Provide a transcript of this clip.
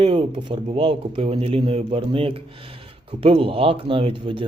Пофарбував, купив аніліновий барвник, купив лак навіть водяний.